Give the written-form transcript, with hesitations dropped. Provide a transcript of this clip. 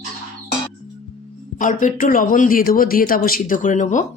অল্প একটু লবণ দিয়ে দেবো, দিয়ে তারপর সিদ্ধ করে নেবো।